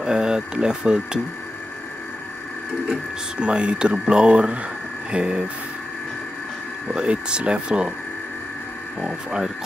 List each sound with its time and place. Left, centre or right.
0.0 s speech: centre
3.3 s speech: right
6.9 s speech: centre
9.0 s speech: centre